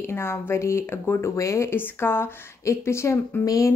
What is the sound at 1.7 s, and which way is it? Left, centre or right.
A woman's voice, left.